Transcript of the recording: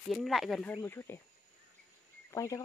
Tiến lại gần hơn một chút để quay cho các.